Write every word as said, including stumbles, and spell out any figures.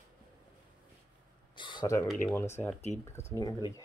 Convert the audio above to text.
I don't really want to say I did because I didn't really.